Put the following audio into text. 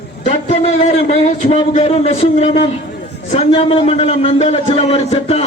దత్తన్న గారి మహేష్ బాబు గారు, నర్సింగ్ గ్రామం, సంజామల మండలం, నంద్యాల జిల్లా వారి జత.